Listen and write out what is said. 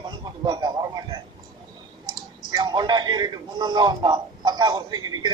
மனு போட்டு பார்க்க வரமாட்டேன். என் பொண்டாட்டி ரெண்டு பொண்ணுன்னு தான் வந்தான். பத்தாக்குறத்துல இங்க நிக்கிற.